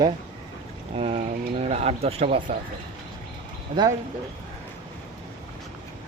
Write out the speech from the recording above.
মনে হয় 8-10টা বাচ্চা আছে।